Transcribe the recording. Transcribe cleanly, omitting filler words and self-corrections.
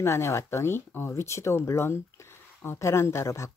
만에 왔더니 위치도 물론 베란다로.